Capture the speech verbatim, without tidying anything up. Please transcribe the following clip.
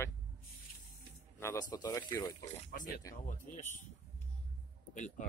Надо сфотографировать его. Пометка, вот, видишь? L R.